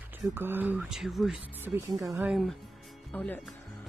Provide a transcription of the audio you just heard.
To go to roost so we can go home. Oh look.